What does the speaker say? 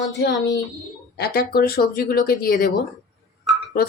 মধ্যে আমি এক এক করে সবজিগুলোকে দিয়ে দেব।